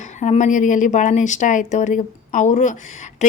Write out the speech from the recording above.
ನಮ್ಮ ಮನೆಯವ್ರಿಗೆ ಅಲ್ಲಿ ಭಾಳನೇ ಇಷ್ಟ ಆಯಿತು. ಅವರಿಗೆ ಅವರು.